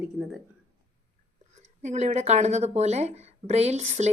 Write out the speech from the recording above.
നിങ്ങളിവിടെ കാണുന്നത് പോലെ ബ്രെയിൽ.